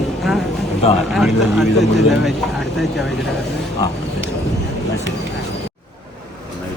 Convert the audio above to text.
കേട്ടോ, ഇനിയുള്ള ജീവിതം മുഴുവൻ. അടുത്ത ആഴ്ച. ആ, എന്നാ ശരി. നന്നായി.